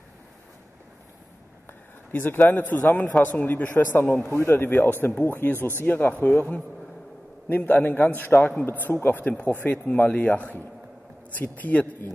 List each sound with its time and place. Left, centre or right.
1.7 s speech: left